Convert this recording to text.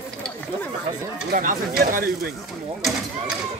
Oder nach hier gerade übrigens.